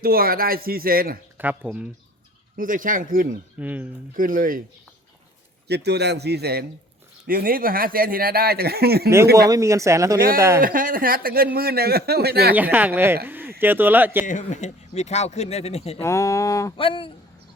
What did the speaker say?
ตัวได้400,000 ครับผม นู่นแต่ช่างขึ้น อืม ขึ้นเลยเจ็ดตัวได้400,000เดี๋ยวนี้ไปหาแสนที่ไหนได้แต่ เลี้ยงวัวไม่มีเงินแสนแล้วตัวนี้คุณตา หาแต่เงินหมื่นเนี่ยก็ไม่ได้ ยังยากเลย เจอตัวละเจ็ด มีข้าวขึ้นได้ทีนี้ อ๋อ มัน